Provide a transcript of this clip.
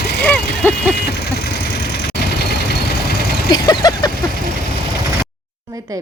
అయితే.